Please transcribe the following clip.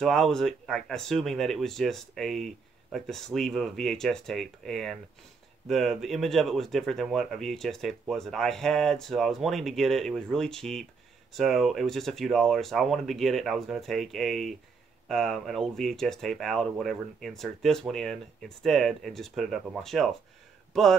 So I was assuming that it was just the sleeve of a VHS tape, and the image of it was different than what a VHS tape was that I had. So I was wanting to get it. It was really cheap, so it was just a few dollars. So I wanted to get it, and I was going to take an old VHS tape out or whatever and insert this one in instead and just put it up on my shelf. But